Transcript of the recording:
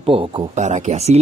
Poco, para que así